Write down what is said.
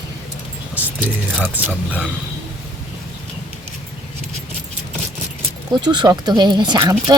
আস্তে, হাত সাবধান। প্রচুর শক্ত হয়ে গেছে আম তো।